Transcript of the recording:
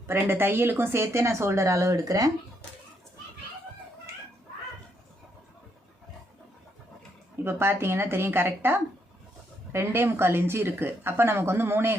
இப்போ ரெண்டு தையலுக்கும் சேர்த்தே நான் ஷோல்டர் அளவு எடுக்கிறேன். இப்போ பார்த்தீங்கன்னா தெரியும் கரெக்டாக 2.75 இன்ச்சு இருக்குது. அப்போ நமக்கு வந்து 3.25.